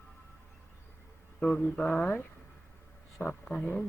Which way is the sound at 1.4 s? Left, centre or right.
Left.